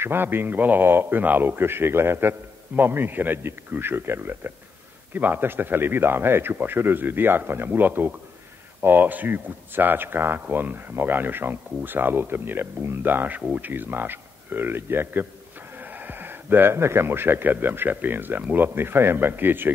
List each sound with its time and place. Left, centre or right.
0.0 s a man's voice: right